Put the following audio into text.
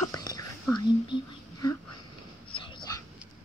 Can't really find me right now. So yeah.